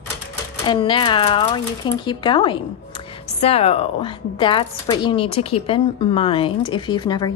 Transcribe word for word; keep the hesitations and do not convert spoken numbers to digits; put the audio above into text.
And now you can keep going. So that's what you need to keep in mind if you've never